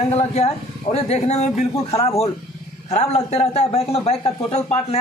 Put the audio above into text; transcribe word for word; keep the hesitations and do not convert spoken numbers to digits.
जंग लग गया है और ये देखने में बिल्कुल खराब हो खराब लगते रहता है बाइक में। बाइक का टोटल पार्ट नया।